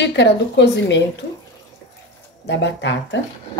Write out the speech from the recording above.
Xícara do cozimento da batata.